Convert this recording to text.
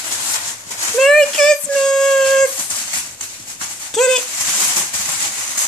Merry Christmas! Get it!